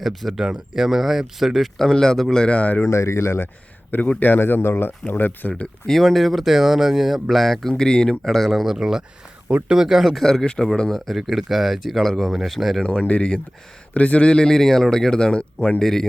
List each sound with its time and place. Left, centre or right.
0.0 s speech: centre
0.3 s speech: centre
1.8 s speech: centre
2.3 s speech: left
2.9 s speech: left
4.2 s speech: left
5.9 s speech: centre
7.7 s speech: centre
8.2 s speech: centre
12.8 s speech: left
15.8 s speech: centre